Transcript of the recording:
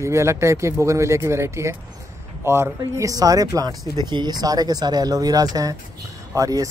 ये भी अलग टाइप की एक बोगनवेलिया की वैरायटी है। और ये सारे प्लांट्स, ये देखिए, ये सारे के सारे एलोवेराज हैं और ये